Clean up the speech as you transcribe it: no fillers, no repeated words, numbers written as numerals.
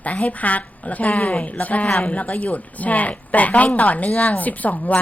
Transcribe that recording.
แต่ให้พักแล้วก็หยุดแล้วก็ทำแล้วก็หยุด ใช่ แต่ให้ต่อเนื่อง 12 วัน